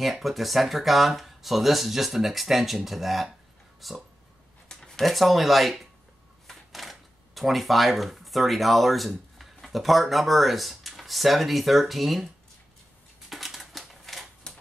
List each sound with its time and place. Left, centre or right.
0.0 s speech: centre
4.6 s a sound: centre
5.1 s speech: centre
13.3 s typewriter: centre
14.5 s typewriter: centre